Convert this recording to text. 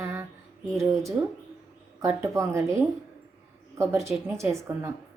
ఈరోజు కట్టు పొంగలి కొబ్బరి చట్నీ చేసుకుందాం.